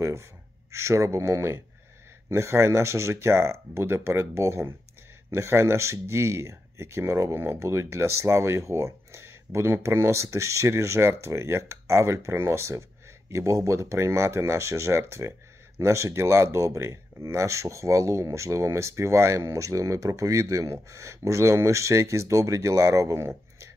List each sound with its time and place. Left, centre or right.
0.0 s speech: right